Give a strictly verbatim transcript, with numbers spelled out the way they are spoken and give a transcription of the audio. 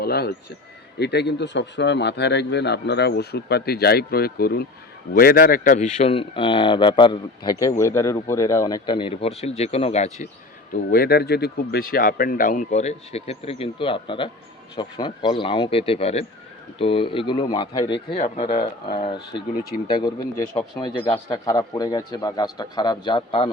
বলা হচ্ছে, এটা কিন্তু সবসময় মাথায় রাখবেন। আপনারা ওষুধপাতি যাই প্রয়োগ করুন, ওয়েদার একটা ভীষণ ব্যাপার থাকে, ওয়েদারের উপর এরা অনেকটা নির্ভরশীল যে কোনো গাছই। তো ওয়েদার যদি খুব বেশি up and down করে, সেক্ষেত্রে কিন্তু আপনারা সবসময় ফল নাও পেতে পারেন। তো এগুলো মাথায় রেখে আপনারা সেগুলো চিন্তা করবেন যে সবসময় যে গাছটা খারাপ পড়ে গেছে বা গাছটা খারাপ জাত তা নয়।